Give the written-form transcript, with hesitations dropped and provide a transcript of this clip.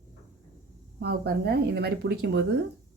மாவு பாருங்கள், இந்த மாதிரி பிடிக்கும்போது.